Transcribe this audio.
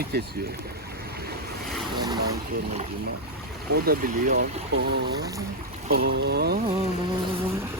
Kesiyor. Ondan sonracığıma o da biliyor. O.